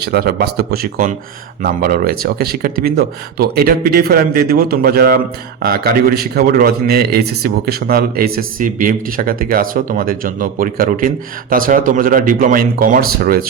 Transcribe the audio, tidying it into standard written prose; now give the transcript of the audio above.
তাছাড়া বাস্তব প্রশিক্ষণ নাম্বারও রয়েছে। ওকে শিক্ষার্থীবৃন্দ, তো এটার পিডিএফ আমি দিয়ে দিব। তোমরা যারা কারিগরি শিক্ষা বোর্ডের অধীনে HSC vocational, HSC BMT শাখা থেকে আসো, তোমাদের জন্য পরীক্ষা রুটিন। তাছাড়া তোমরা যারা diploma in commerce রয়েছে।